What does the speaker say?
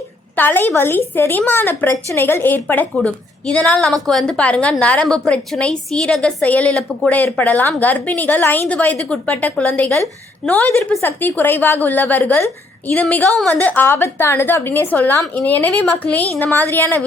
தலைவலி, செரிமான பிரச்சனைகள் ஏற்படக்கூடும். இதனால் நமக்கு வந்து பாருங்க நரம்பு பிரச்சனை, சீரக செயலிழப்பு கூட ஏற்படலாம். கர்ப்பிணிகள், 5 வயதுக்குட்பட்ட குழந்தைகள், நோய் எதிர்ப்பு சக்தி குறைவாக உள்ளவர்கள் இது மிகவும் வந்து ஆபத்தானது அப்படின்னே சொல்லலாம். எனவே மக்களே, இந்த மாதிரியான